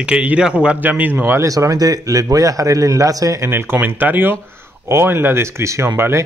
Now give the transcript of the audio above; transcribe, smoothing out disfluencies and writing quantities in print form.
Así que ir a jugar ya mismo, ¿vale? Solamente les voy a dejar el enlace en el comentario o en la descripción, ¿vale?